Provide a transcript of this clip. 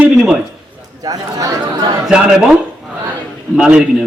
বিনিময়? জান এবং মালের বিনিময়।